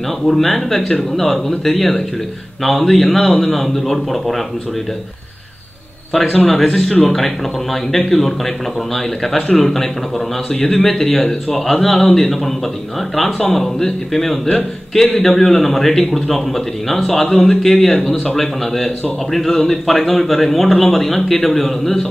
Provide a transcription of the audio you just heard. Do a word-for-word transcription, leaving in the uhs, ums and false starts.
ஒரு மேனுஃபேக்சருக்கு வந்து அவருக்கு வந்து தெரியாது ஆக்சுவலி நான் வந்து என்ன வந்து நான் வந்து லோட் போட போகிறேன் அப்படின்னு சொல்லிட்டு. ஃபார் எக்ஸாம்பிள் நான் resistive load connect பண்ண போறேன்னா, inductive load connect பண்ண போறேன்னா, இல்லை capacitive load connect பண்ண போறேன்னா, ஸோ எதுவுமே தெரியாது. ஸோ அதனால வந்து என்ன பண்ணணும்னு பார்த்தீங்கன்னா, டிரான்ஸ்ஃபார்மர் வந்து எப்பயுமே வந்து கேவிடபிள்யூல நம்ம ரேட்டிங் கொடுத்துட்டோம் அப்படின்னு பார்த்தீங்கன்னா, ஸோ அது வந்து கேவிஆருக்கு வந்து சப்ளை பண்ணாது. ஸோ அப்படின்றது வந்து ஃபார் எக்ஸாம்பிள் இப்போ மோட்டர்லாம் பார்த்தீங்கன்னா கேடபிள்யூல வந்து.